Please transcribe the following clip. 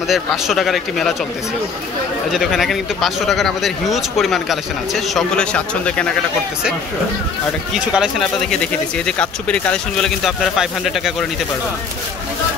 আমাদের 500 টাকার একটি মেলা চলতেছে। এই যে দেখেন, এখানে কিন্তু 500 টাকার আমাদের হিউজ পরিমাণ কালেকশন আছে, সকলে স্বাচ্ছন্দ্যে কেনাকাটা করতেছে। আর কিছু কালেকশন আপনাদেরকে দেখিয়ে দিচ্ছি। এই যে কাচচুপির কালেকশনগুলো কিন্তু আপনারা 500 টাকা করে নিতে পারবেন।